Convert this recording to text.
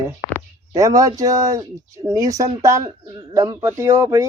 તેમજ નિસંતાન દંપતીઓ.